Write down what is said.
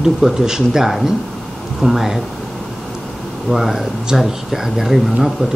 دوو quotation دانێ، کۆمایەک و جارێکی کە ئەگەڕێینەوە ناو.